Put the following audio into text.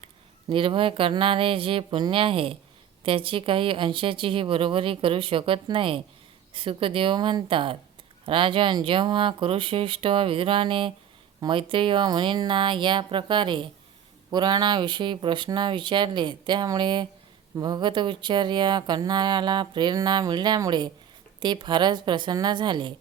निर्भय करणारे जे पुण्य आहे त्याची काही अंशाचीही बरोबरी करू शकत नाही. शुकदेव म्हणतात, राजन, जेव्हा कुरुश्रेष्ठ विदुराने मैत्रेय मुनींना या प्रकारे पुराणाविषयी प्रश्न विचारले, त्यामुळे भगवद्चर्या करणाऱ्याला प्रेरणा मिळाल्यामुळे ते फारच प्रसन्न झाले.